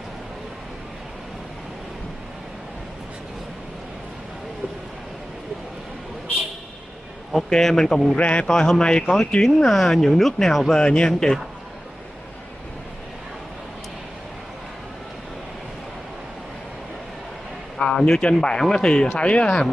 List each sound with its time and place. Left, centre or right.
7.4 s speech: centre
8.2 s speech: left
8.5 s speech: centre
10.8 s speech: centre
17.7 s a sound: left
18.4 s speech: centre